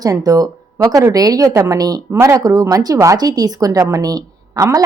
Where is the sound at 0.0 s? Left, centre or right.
Right.